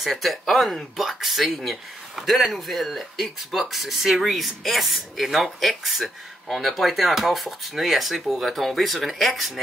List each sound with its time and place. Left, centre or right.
0.0 s speech: centre